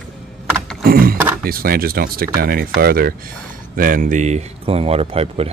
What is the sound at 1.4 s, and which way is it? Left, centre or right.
Speech, right.